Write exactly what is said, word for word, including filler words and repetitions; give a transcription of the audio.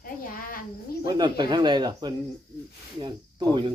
แต่ยาอันมี เพิ่นนั่นไปทางใดล่ะเพิ่นยังตู้อยู่